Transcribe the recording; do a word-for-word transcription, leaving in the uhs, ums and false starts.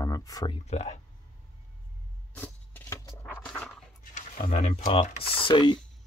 Three there. And then in part C,